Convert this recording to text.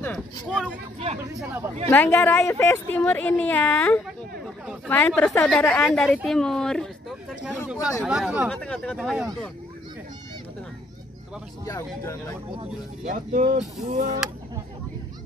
Manggarai vs Timur ini ya. Main persaudaraan dari Timur. 1, 2.